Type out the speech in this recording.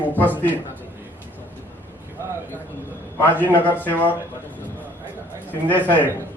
उपस्थित माजी नगरसेवक शिंदे साहेब.